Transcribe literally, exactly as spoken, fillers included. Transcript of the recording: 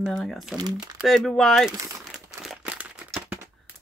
And then I got some baby wipes.